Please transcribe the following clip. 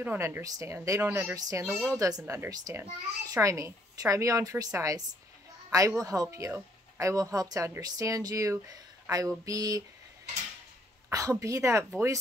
Don't understand. They don't understand. The world doesn't understand. Try me. Try me on for size. I will help you. I will help to understand you. I'll be that voice.